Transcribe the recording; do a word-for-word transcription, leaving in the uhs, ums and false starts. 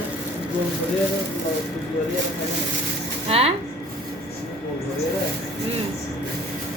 হ্যাঁ, হুম।